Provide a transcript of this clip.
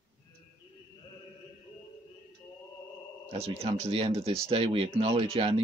As we come to the end of this day, we acknowledge our